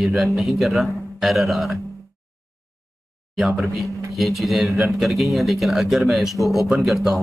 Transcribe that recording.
ये रन नहीं कर रहा, एरर आ रहा है। यहाँ पर भी ये चीज़ें रन कर गई हैं, लेकिन अगर मैं इसको ओपन करता हूँ।